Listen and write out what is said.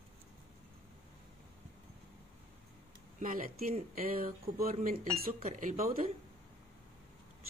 معلقتين كبار من السكر البودر.